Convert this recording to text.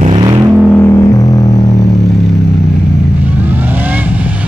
(no speech)